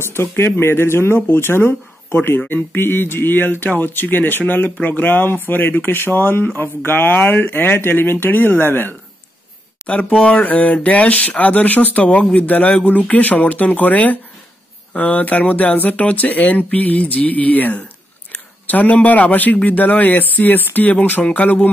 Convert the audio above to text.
হস্তক্ষেপ মেয়েদের জন্য পৌঁছানো কঠিন। NPEGELটা হচ্ছে গিয়ে National Programme for Education of Girl at Elementary Level. তারপর ড্যাশ আদর্শ স্তবক বিদ্যালয়গুলোকে সমর্থন করে, তার মধ্যে আনসারটা হচ্ছে NPEGEL। 4 নম্বর, আবাসিক বিদ্যালয় SC, ST এবং সংখ্যালঘু।